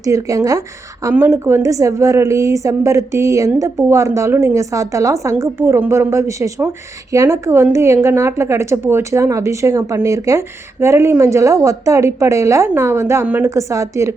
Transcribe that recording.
இருக்கேங்க. அம்மனுக்கு வந்து செவ்வரளி, செம்பருத்தி எந்த பூவாக இருந்தாலும் நீங்கள் சாத்தலாம். சங்குப்பூ ரொம்ப ரொம்ப விசேஷம். எனக்கு வந்து எங்கள் நாட்டில் கிடைச்ச பூ வச்சு தான் நான் அபிஷேகம் பண்ணியிருக்கேன். விரலி மஞ்சளை ஒத்த அடிப்படையில் நான் வந்து அம்மனுக்கு சாத்தியிருக்கேன்.